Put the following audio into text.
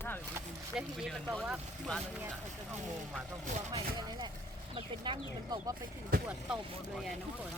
แล้วทีนี้มันบอกว่าเหมือนเมียเขาจะมีผัวใหม่ด้วยนี่แหละ มันเป็นนั่งอยู่มันบอกว่าไปถึงผัวตบเลยอะน้องฝน